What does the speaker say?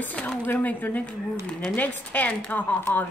This is how we're gonna make the next movie. The next 10.